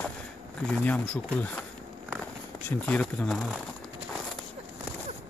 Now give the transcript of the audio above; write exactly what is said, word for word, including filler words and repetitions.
Che andiamo su quel sentiero pedonale.